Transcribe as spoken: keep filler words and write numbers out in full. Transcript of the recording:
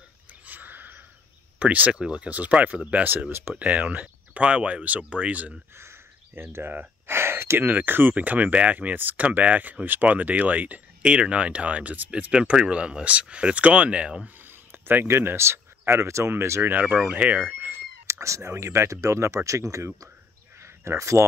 Pretty sickly looking, so it's probably for the best that it was put down. Probably why it was so brazen. And uh, getting to the coop and coming back, I mean, it's come back. We've spawned the daylight eight or nine times. It's, it's been pretty relentless. But it's gone now, thank goodness, out of its own misery and out of our own hair. So now we can get back to building up our chicken coop and our flock.